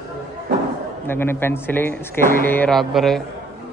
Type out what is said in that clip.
ഇതങ്ങനെ pencil, scale, rubber.